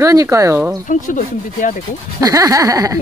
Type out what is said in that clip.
그러니까요. 상추도 준비돼야 되고.